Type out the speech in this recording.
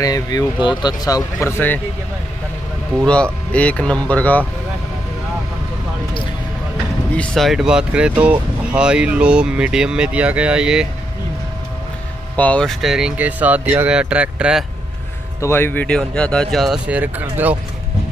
View बहुत अच्छा ऊपर से पूरा एक नंबर का। इस साइड बात करें तो high low medium में दिया गया, ये पावर स्टेयरिंग के साथ दिया गया ट्रैक्टर है। तो भाई वीडियो ज़्यादा से ज़्यादा शेयर कर दो।